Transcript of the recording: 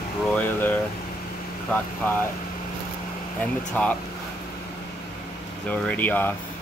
Broiler, crock pot, and the top is already off.